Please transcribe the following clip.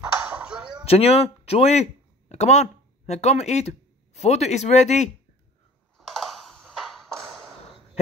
Junior, Joey, come on, come eat. Food is ready.